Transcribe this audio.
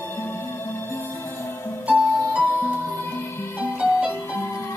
(no speech)